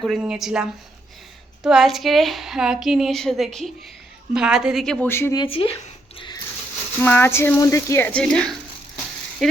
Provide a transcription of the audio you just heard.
করে নিয়েছিলাম। তো আজকে কী নিয়ে এসে দেখি, ভাত এদিকে বসিয়ে দিয়েছি। মাছের মধ্যে কি আছে এটা? এটা।